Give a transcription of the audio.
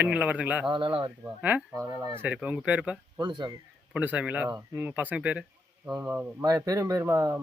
தண்ணி நல்லா வருதுங்களா? நல்லா வருதுப்பா. ஆ? நல்லா வருது. சரிப்பா, உங்கள் பேருப்பா? பொன்னுசாமி. பொன்னுசாமிங்களா? உங்கள் பசங்க பேர்? ஆமாம், பெரும் பேர்.